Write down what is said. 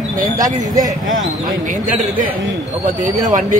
మేము తాగేది ఇదే, మేము థియేటర్ ఇదే. ఒక తేదీలో 1 వీక్.